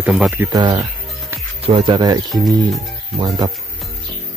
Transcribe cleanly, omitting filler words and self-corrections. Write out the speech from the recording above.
Tempat kita cuaca kayak gini mantap.